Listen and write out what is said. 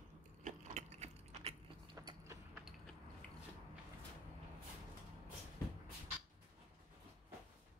(no speech)